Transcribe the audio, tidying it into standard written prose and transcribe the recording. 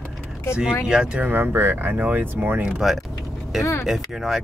Good morning. You have to remember, I know it's morning, but if you're not